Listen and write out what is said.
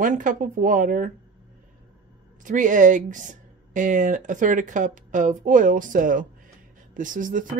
1 cup of water, 3 eggs, and a third a cup of oil. So this is the 3.